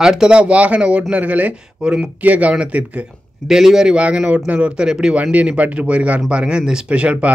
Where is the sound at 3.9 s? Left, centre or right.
Right.